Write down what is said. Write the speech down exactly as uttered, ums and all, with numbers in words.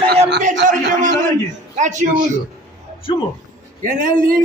Ben yapmaya çalışıyorum ama kaçıyorsunuz. Şu mu? Genelliği.